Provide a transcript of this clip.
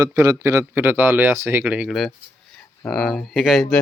फिरत फिरत फिरत आलोय असं इकडे इकडे. हे काय इथं?